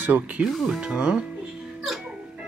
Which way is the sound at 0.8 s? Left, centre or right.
Centre.